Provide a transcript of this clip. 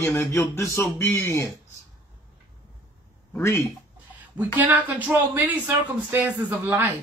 Of your disobedience. Read. We cannot control many circumstances of life.